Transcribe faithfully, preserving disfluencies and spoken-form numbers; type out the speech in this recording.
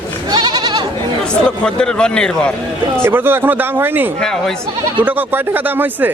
খদ্দের উপর নির্ভর। এবার তো এখনো দাম হয়নি? হ্যাঁ, হয়েছে। দুটো ক- কয় টাকা দাম হয়েছে?